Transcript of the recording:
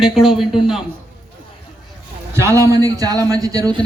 ఎక్కడో వింటున్నాం, చాలా మందికి చాలా మంచి జరుగుతుంది.